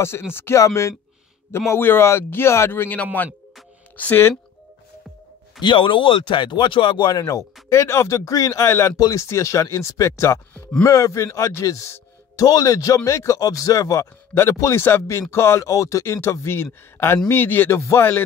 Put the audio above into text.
Sitting scamming. Them a wear all guard ring in a man. Saying, yo, the whole tight. Watch what I go on now. Head of the Green Island Police Station Inspector Mervyn Hodges told the Jamaica Observer that the police have been called out to intervene and mediate the violent